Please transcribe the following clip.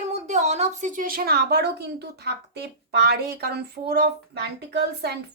মধ্যে on of situation আবারও কিন্তু থাকতে পারে, কারণ four of pentacles and